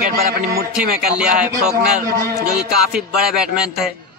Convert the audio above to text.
पर अपनी मुट्ठी में कर लिया है फोकनर, जो कि काफी बड़े बैटमैन थे।